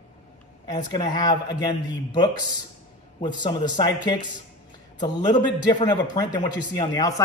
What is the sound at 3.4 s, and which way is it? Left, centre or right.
Speech, centre.